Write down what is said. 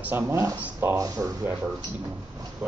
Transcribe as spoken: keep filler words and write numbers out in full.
someone else, thought or whoever, you know,